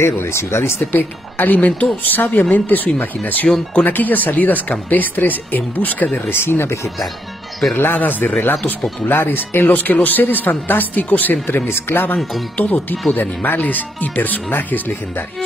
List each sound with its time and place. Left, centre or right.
0.0 s speech: left
0.7 s speech: left
3.5 s speech: centre
3.8 s speech: left
6.3 s speech: left
7.7 s speech: left
9.7 s speech: left
12.2 s speech: centre
12.5 s speech: left